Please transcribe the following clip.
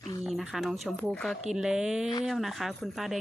นี่นะคะ น้องชมพู่ก็กินแล้วนะคะ คุณป้าแดง